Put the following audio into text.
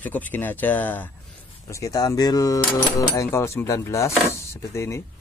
Cukup segini aja. Terus kita ambil engkol 19 seperti ini.